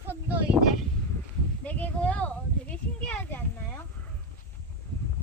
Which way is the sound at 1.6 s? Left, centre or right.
Centre.